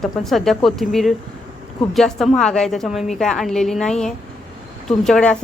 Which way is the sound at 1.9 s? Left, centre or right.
Centre.